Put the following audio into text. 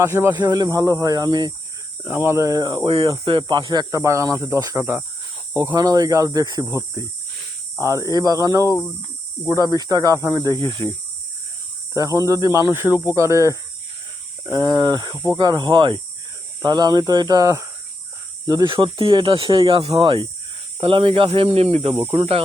আশেপাশে হলে ভালো হয়। আমি আমার ওই হচ্ছে পাশে একটা বাগান আছে 10 কাঠা, ওখানেও এই গাছ দেখছি ভর্তি। আর এই বাগানেও গোটা 20টা গাছ আমি দেখেছি। তো এখন যদি মানুষের উপকার হয়, তাহলে আমি তো এটা যদি সত্যি এটা সেই গাছ হয়, তাহলে আমি গাছ এমনি এমনি দেবো, কোনো টাকা।